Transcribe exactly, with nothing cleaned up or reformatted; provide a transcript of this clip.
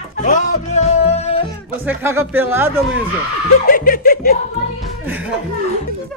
Abre! Você caga pelada, Luísa?